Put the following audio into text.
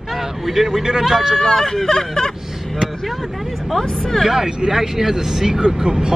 We didn't touch the glasses. Yo, that is awesome. Guys, it actually has a secret compartment.